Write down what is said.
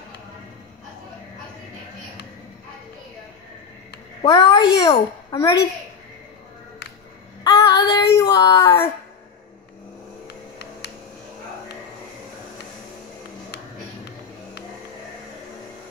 Where are you? I'm ready. Ah, there you are.